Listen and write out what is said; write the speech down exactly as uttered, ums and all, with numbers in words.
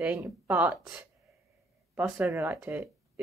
But Barcelona like to.